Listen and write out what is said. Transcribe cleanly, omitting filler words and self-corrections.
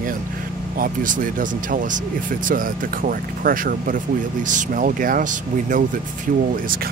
In. Obviously, it doesn't tell us if it's the correct pressure, but if we at least smell gas, we know that fuel is